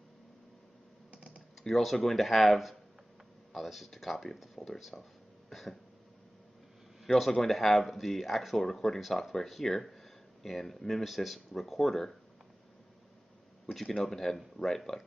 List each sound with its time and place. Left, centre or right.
1.1 s typing: right
2.0 s speech: centre
5.5 s throat clearing: centre
7.1 s speech: centre
13.7 s speech: centre